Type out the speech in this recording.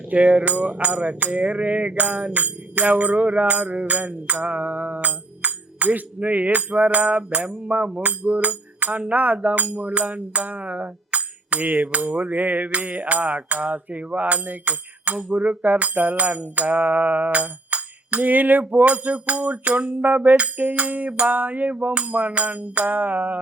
చేరు అరచేరే గాని ఎవరు రారు వెంట. విష్ణు ఈశ్వర బెమ్మ ముగ్గురు అన్నదమ్ములంట. ఈ భూదేవి ఆకాశవానికి ముగ్గురు కర్తలంట. నీళ్ళు పోసు కూర్చుండబెట్టి ఈ బాయి బొమ్మనంట.